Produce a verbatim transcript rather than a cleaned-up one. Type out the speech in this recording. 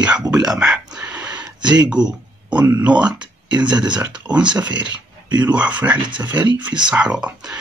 حبوب القمح. They go on نقط in the desert، on safari، بيروحوا في رحلة سفاري في الصحراء.